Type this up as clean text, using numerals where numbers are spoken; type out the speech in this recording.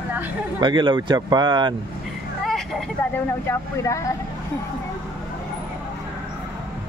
Bagilah ucapan. Tak ada nak ucap apa dah.